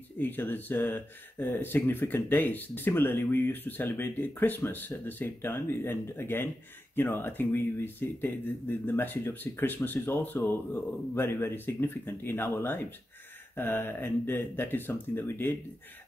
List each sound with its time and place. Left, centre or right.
0.2 s speech: left